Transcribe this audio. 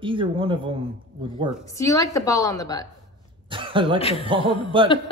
Either one of them would work. So you like the ball on the butt? I like the ball on the butt.